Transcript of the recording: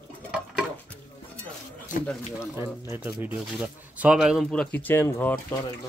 এটা ভিডিও পুরা সব একদম পুরা কিচেন ঘর টর একদম।